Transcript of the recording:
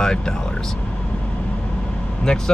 Next